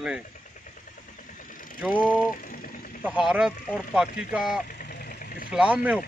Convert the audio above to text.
लें। जो तहारत और पाकी का इस्लाम में।